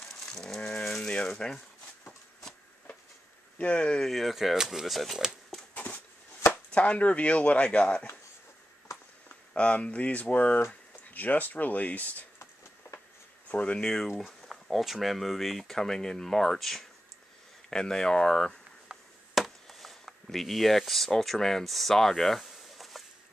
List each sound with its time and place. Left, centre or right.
0.8 s rattle: centre
1.4 s speech: centre
3.5 s speech: left
4.0 s speech: centre
6.7 s speech: left
9.5 s speech: left
13.5 s speech: left
13.8 s speech: centre
17.6 s speech: centre
18.9 s chop: centre
19.3 s a sound: centre